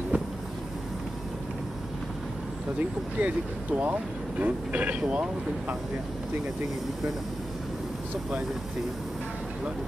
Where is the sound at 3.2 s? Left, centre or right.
Right.